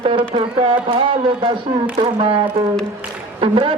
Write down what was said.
থেকে ভালোবাসি তোমাদের, তোমরা।